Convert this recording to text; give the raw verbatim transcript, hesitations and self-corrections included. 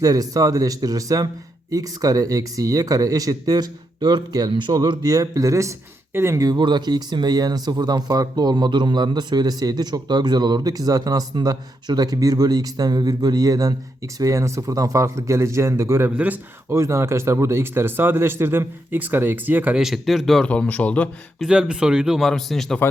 X'leri sadeleştirirsem x kare eksi y kare eşittir dört gelmiş olur diyebiliriz. Dediğim gibi buradaki x'in ve y'nin sıfırdan farklı olma durumlarında söyleseydi çok daha güzel olurdu ki zaten aslında şuradaki bir bölü x'ten ve bir bölü y'den x ve y'nin sıfırdan farklı geleceğini de görebiliriz. O yüzden arkadaşlar burada x'leri sadeleştirdim. X kare eksi y kare eşittir dört olmuş oldu. Güzel bir soruydu. Umarım sizin için de faydalı.